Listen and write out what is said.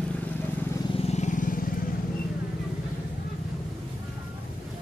(no speech)